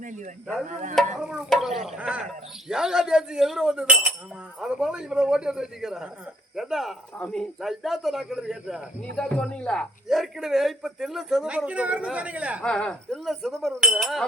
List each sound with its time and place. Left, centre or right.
1.2 s speech: centre
1.5 s a man's voice: centre
7.2 s speech: centre
7.6 s speech: centre
9.1 s speech: centre
10.1 s a man's voice: centre
11.4 s speech: right
12.6 s speech: centre
13.2 s a man's voice: centre